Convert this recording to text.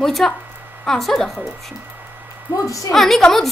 მოიცა? აა, სადა ხარ ვაფშე? მოდი, აა, ნიკა, მოდი.